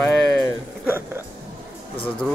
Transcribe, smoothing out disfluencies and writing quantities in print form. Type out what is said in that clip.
е за друго.